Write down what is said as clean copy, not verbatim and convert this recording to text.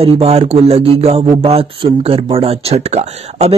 परिवार को लगेगा वो बात सुनकर बड़ा झटका। अब।